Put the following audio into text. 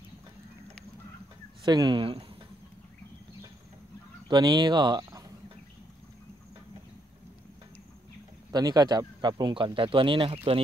ซึ่ง ตัวนี้ก็จะปรับปรุงก่อนแต่ตัวนี้นะครับตัวนี้